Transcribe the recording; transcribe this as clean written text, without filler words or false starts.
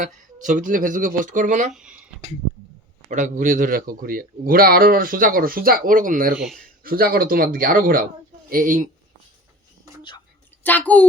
ছবি তুলে ফেসবুকে পোস্ট করবো না। ওটা ঘুরিয়ে ধরে রাখো, ঘুরিয়ে ঘোরা, আরো আরো সোজা করো, সোজা, ওরকম না, এরকম সোজা করো তোমার দিকে, আরো ঘোরাও। এই চাকু।